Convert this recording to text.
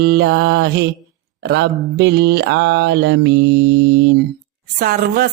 ലില്ലാഹി റബ്ബിൽ ആലമീൻ. സർവ.